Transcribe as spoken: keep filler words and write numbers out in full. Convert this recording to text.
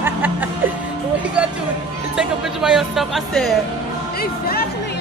When he got you to take a picture by yourself, I said, Exactly.